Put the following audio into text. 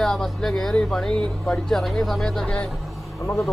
ആ ബസ്സിൽ കയറി പണി പഠിച്ചിറങ്ങിയ സമയത്തൊക്കെ നമുക്ക്.